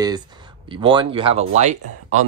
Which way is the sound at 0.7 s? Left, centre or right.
Centre.